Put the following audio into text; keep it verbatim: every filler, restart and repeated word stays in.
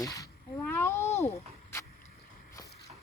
ไปเว้า